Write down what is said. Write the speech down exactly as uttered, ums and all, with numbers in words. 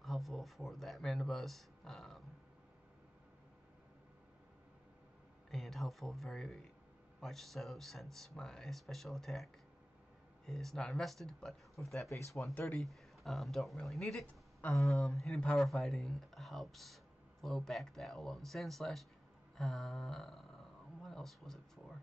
Helpful for that Mandibuzz, um, and helpful very much so since my special attack is not invested, but with that base one thirty, um, don't really need it. Um, Hidden Power Fighting helps blow back that Alolan Sandslash. Uh, what else was it for?